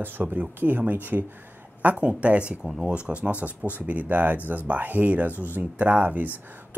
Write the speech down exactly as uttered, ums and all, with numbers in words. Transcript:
Sobre o que realmente acontece conosco, as nossas possibilidades, as barreiras, os entraves,